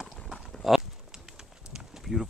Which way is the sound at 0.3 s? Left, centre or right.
Centre.